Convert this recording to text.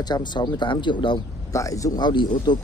368 triệu đồng tại Dũng Audi ô tô.